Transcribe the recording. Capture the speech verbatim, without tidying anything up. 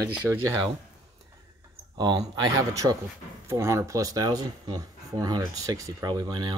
I just showed you how. Um, I have a truck with four hundred plus thousand, well, four hundred sixty probably by now.